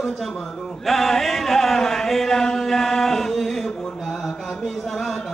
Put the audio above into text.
La ilaha illallah.